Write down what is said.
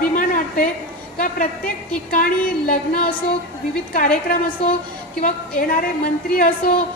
अभिमान वाटते का प्रत्येक ठिकाणी लग्न असो, विविध कार्यक्रम असो किंवा येणारे मंत्री असो.